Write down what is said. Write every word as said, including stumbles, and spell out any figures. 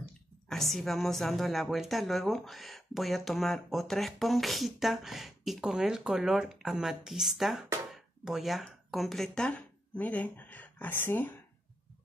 Así vamos dando la vuelta. Luego voy a tomar otra esponjita y con el color amatista voy a completar. Miren, así.